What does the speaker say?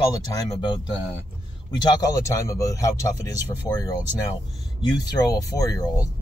We talk all the time about how tough it is for 4-year-olds. Now, you throw a 4-year-old.